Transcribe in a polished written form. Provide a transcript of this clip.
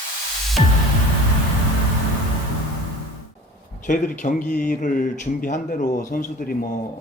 저희들이 경기를 준비한 대로 선수들이 뭐